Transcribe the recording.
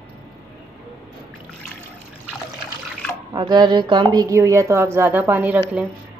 अगर कम भीगी हुई है तो आप ज़्यादा पानी रख लें।